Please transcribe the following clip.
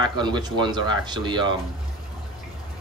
On which ones are actually.